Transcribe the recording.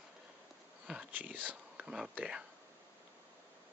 Oh, jeez, come out there.